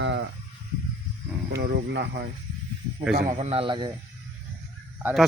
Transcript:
কোনো রোগ না হয়, পোকামাকড় না লাগে। আর।